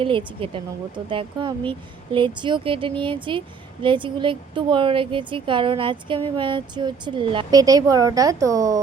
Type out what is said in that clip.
লেচি কেটে নেবো। তো দেখো আমি লেচিও কেটে নিয়েছি, লেচিগুলো একটু বড় রেখেছি কারণ আজকে আমি বানাচ্ছি হচ্ছে পেটাই পরোটা। তো